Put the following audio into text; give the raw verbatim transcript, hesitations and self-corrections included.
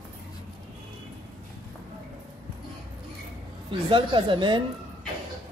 في ذلك الزمان.